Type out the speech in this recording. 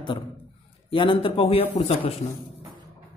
यानंतर पाहूया पुढचा प्रश्न.